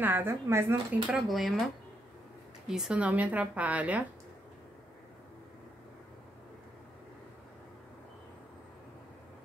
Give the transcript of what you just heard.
Nada, mas não tem problema. Isso não me atrapalha.